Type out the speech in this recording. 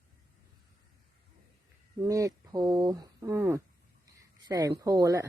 เมฆโพ แสงโพแล้ว